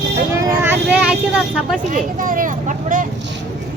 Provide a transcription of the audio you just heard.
ಅಲ್ಲಿ ಹಾಕಿದ ಸಬ್ಬಸಿಗೆ. ಕೊಟ್ಬಿಡೆ.